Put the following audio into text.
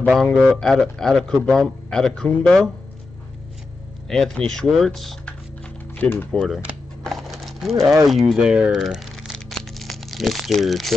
Bongo, Antetokounmpo, Anthony Schwartz, Kid Reporter. Where are you there, Mr.